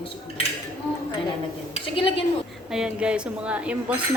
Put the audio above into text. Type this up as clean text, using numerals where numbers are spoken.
Nalalagyan. Sige, lagyan mo. Ayan guys, yung mga emboss na.